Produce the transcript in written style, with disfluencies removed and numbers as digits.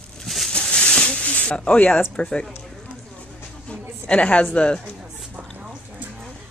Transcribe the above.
Oh yeah, that's perfect. And it has the.